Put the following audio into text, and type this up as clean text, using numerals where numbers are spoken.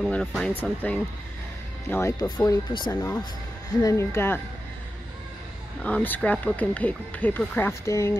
I'm going to find something I like, but 40% off. And then you've got scrapbook and paper crafting.